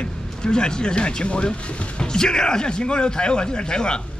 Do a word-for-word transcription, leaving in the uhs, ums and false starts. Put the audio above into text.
就啥？这个啥？千五了，一千了啦，啥千五了，太好啊，这个太好啊。